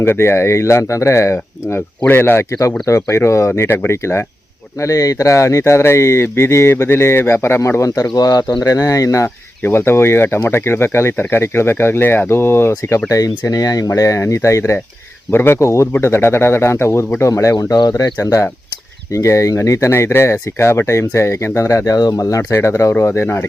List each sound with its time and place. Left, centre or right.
0.0 s speech: left
9.6 s speech: left
13.1 s speech: left